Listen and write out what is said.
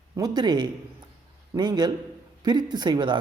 முத்திரையை நீங்கள் பிரித்து செய்வதாக.